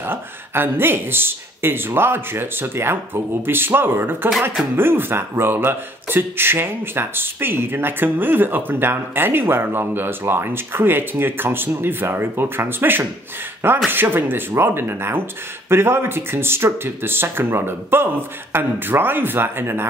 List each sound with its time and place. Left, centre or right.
0.0 s speech: right